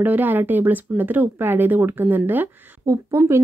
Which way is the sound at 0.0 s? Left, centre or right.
Right.